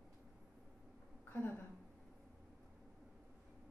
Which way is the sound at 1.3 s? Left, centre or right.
Left.